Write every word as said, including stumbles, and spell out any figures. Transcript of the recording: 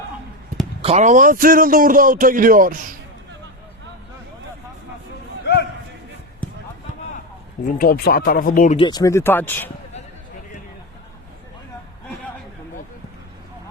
Karaman sıyrıldı, vurdu, out'a gidiyor. Uzun top sağ tarafa doğru geçmedi, taç.